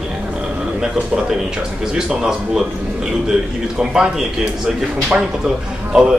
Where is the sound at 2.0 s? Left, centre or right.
Centre.